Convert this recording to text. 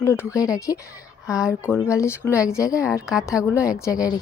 ঢুকাই রাখি, আর কোল বালিশগুলো এক জায়গায় আর কাঁথাগুলো এক জায়গায়।